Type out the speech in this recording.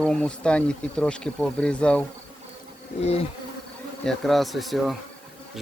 Стані і трошки пообрізав. І якраз ось.